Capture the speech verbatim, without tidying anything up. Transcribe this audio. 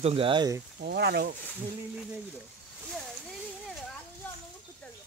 Itu gawe. Ora lho, mililine iki lho. Iya, lili ini lho, aku yo omong betul.